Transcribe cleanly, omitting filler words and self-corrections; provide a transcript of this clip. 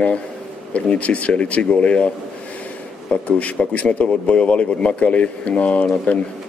První tři střely, tři góly a pak už jsme to odbojovali, odmakali na ten